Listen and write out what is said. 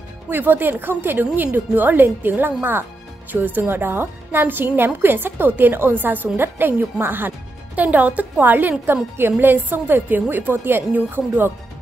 Ngụy Vô Tiện không thể đứng nhìn được nữa, lên tiếng lăng mạ. Chưa dừng ở đó, nam chính ném quyển sách tổ tiên Ôn gia xuống đất để nhục mạ hắn. Tên đó tức quá liền cầm kiếm lên xông về phía Ngụy Vô Tiện nhưng không được.